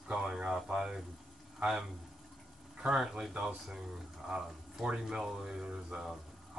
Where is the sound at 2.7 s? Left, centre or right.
Right.